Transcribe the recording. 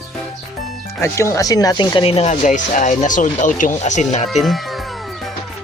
At yung asin natin kanina nga guys ay na-sold out yung asin natin.